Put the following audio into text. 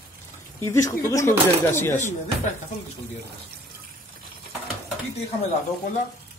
Το δύσκολο της διαδικασίας. Δεν υπάρχει καθόλου δύσκολη διαδικασία. Είτε είχαμε λαδόκολλα.